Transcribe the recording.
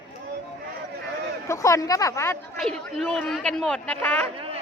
ทุกคนก็แบบว่าไปลุมกันหมดนะคะ